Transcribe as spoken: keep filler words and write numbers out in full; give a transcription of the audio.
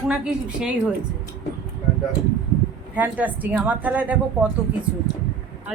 নাকি সেই হয়েছে, ফ্যান্টাস্টিক। আমার থালায় দেখো কত কিছু।